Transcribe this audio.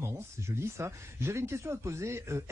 C'est joli ça. J'avais une question à te poser.